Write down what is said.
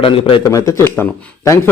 ప్రయత్నం అయితే చేస్తాను. Thanks.